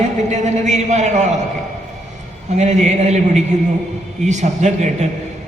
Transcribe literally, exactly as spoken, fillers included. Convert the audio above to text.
അദ്ദേഹത്തിന്റെ തന്നെ തീരുമാനങ്ങളാണ് അതൊക്കെ. അങ്ങനെ ജയനതിൽ പിടിക്കുന്നു. ഈ ശബ്ദം കേട്ട്.